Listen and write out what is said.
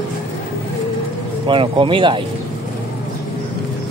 Bueno, comida hay.